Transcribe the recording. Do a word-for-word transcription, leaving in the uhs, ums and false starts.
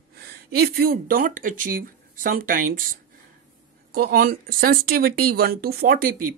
If you don't achieve sometimes on sensitivity one to forty P.